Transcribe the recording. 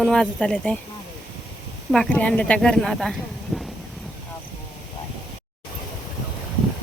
2 वाजत आले ते. भाकरी आणल्या त्या घरनं आता.